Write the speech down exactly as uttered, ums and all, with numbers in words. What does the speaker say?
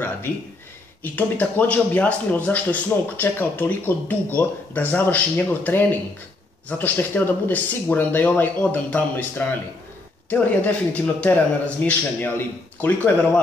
Radi. I to bi takođe objasnilo zašto je Snoke čekao toliko dugo da završi njegov trening. Zato što je hteo da bude siguran da je ovaj odan tamnoj strani. Teorija definitivno tera na razmišljanje, ali koliko je verovatno?